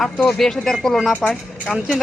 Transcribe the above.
আর তো বেশি দের করলো না পায়, কারণ।